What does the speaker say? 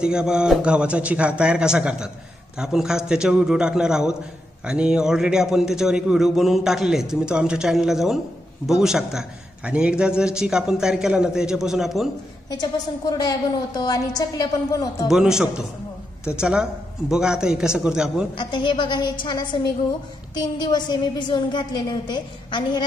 की बाबा गव्हाचा चीक हा तयार कसा करतात, तर आपण खास त्याच्यावर व्हिडिओ टाकणार आहोत. आणि ऑलरेडी आपण त्याच्यावर एक व्हिडिओ बनवून टाकलेले आहे, तुम्ही तो आमच्या चॅनलला जाऊन बघू शकता. आणि एकदा जर चीक आपण तयार केला ना, तर याच्यापासून आपण कुरडया बनवतो आणि चकल्या पण बनवू शकतो. तर चला बघा आता हे कसं करतोय आपण. आता हे बघा, हे छान असं मी गहू 3 दिवस हे मी भिजवून घातलेले होते आणि ह्याला.